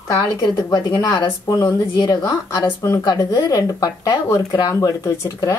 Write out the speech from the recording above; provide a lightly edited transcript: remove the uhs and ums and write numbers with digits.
தாளிக்கிறதுக்கு பார்த்தீங்கன்னா அரை ஸ்பூன் வந்து ஜீரகம், அரை ஸ்பூன் கடுகு, 2 பட்டை, ஒரு கிராம்பு எடுத்து வச்சிருக்கிறேன்.